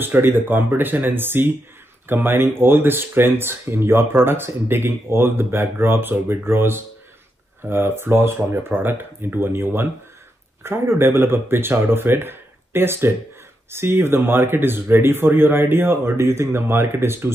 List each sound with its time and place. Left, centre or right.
0.0 s speech: right